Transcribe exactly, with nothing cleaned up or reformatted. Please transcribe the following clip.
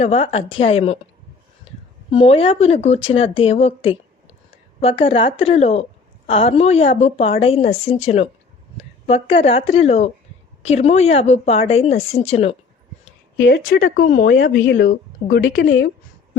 వ అధ్యాయము. మోయాబును గూర్చిన దేవోక్తి. ఒక రాత్రిలో ఆర్మోయాబు పాడై నశించును, ఒక్క రాత్రిలో కిర్మోయాబు పాడై నశించును. ఏడ్చుటకు మోయాబీయులు గుడికిని.